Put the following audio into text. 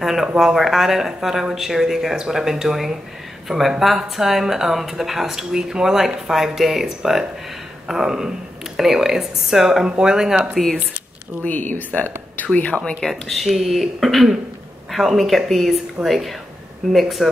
And while we're at it, I thought I would share with you guys what I've been doing for my bath time for the past week, more like 5 days, but anyways, so I'm boiling up these leaves that Thuy helped me get. She helped me get these like mix